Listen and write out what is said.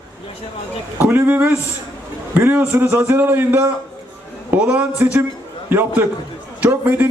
Kulübümüz biliyorsunuz Haziran ayında olan seçim yaptık. Çok medeni.